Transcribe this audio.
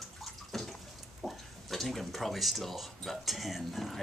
I think I'm probably still about 10.